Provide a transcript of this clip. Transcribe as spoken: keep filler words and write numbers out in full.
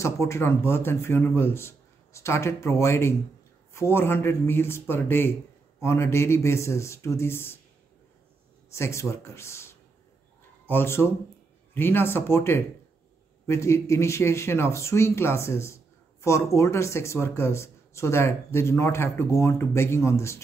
Supported on birth and funerals, started providing four hundred meals per day on a daily basis to these sex workers. Also, Reena supported with initiation of sewing classes for older sex workers so that they do not have to go on to begging on the street.